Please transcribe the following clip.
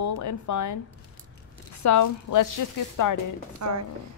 And fun. So let's just get started. All right.